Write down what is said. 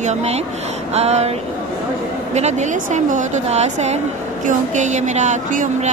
में। और मेरा दिल इस टाइम बहुत उदास है क्योंकि ये मेरा आखिरी उम्रा।